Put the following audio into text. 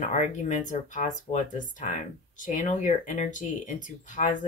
Arguments are possible at this time. Channel your energy into positive.